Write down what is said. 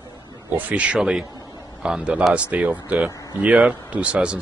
Officially on the last day of the year 2000.